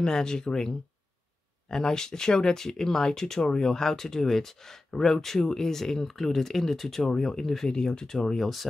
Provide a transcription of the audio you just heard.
Magic ring. And I show that in my tutorial how to do it. Row 2 is included in the tutorial, in the video tutorial. So.